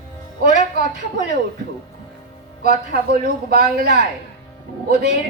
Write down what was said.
ওরা কথা বলে উঠুক, কথা বলুক বাংলায়। ওদের।